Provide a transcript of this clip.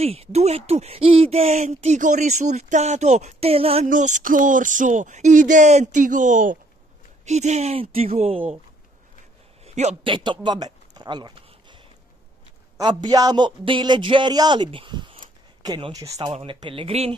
Sì, 2-2, identico risultato dell'anno scorso, identico, identico. Io ho detto, vabbè, allora, abbiamo dei leggeri alibi, che non ci stavano né Pellegrini.